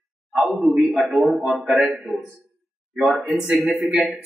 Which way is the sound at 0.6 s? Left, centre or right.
Centre.